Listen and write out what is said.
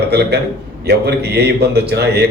కానీ ఎవరికి ఏ ఇబ్బంది వచ్చినా, ఏ